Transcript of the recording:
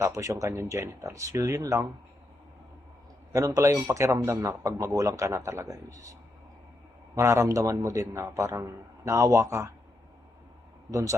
Tapos yung kanyang genitals. Yun lang. Ganun pala yung pakiramdam na kapag magulang ka na talaga is mararamdaman mo din na parang naawa ka doon sa